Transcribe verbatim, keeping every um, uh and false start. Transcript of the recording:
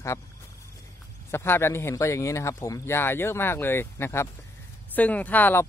ครับ สภาพอย่างที่เห็นก็อย่างนี้นะครับ ผมหญ้าเยอะมากเลยนะครับ ซึ่งถ้าเรา